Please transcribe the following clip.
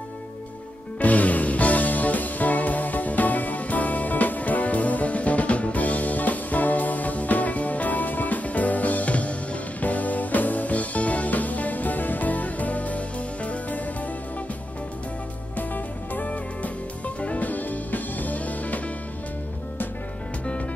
(no speech)